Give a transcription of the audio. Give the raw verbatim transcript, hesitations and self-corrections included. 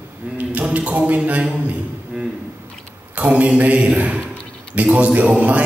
Don't call me Naomi. Call me Mara, because the Almighty.